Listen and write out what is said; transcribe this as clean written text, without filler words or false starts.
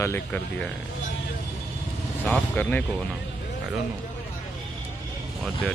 Lake कर दिया है, साफ करने को ना, I don't know what they are.